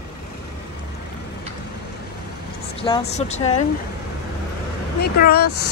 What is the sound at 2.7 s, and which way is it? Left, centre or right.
Speech, centre.